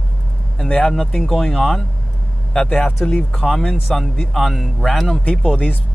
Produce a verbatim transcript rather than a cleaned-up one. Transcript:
and they have nothing going on that they have to leave comments on the, on random people. These.